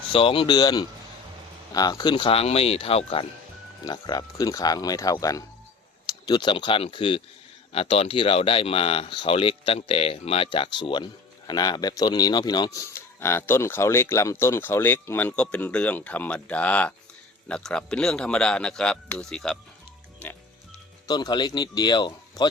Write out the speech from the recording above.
2 เดือน ขึ้นค้างไม่เท่ากัน นะครับ ขึ้นค้างไม่เท่ากัน จุดสำคัญคือ ตอนที่เราได้มาเขาเล็กตั้งแต่มาจากสวนนะแบบต้นนี้เนาะพี่น้อง ต้นเขาเล็กลำต้นเขาเล็กมันก็เป็นเรื่องธรรมดา นะครับ เป็นเรื่องธรรมดานะครับ ดูสิครับ เนี่ย ต้นเขาเล็กนิดเดียวเพราะ